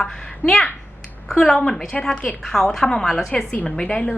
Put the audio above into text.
เนี่ย คือเราเหมือนไม่ใช่target เขาทำออกมาแล้วเฉดสีมันไม่ได้เลย